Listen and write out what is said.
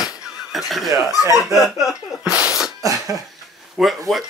Yeah, and then... What?